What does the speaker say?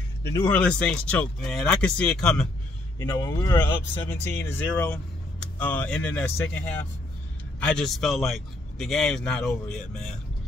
The New Orleans Saints choked, man. I could see it coming. You know, when we were up 17-0 ending that second half, I just felt like the game's not over yet, man.